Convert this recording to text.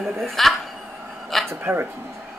It's a parakeet.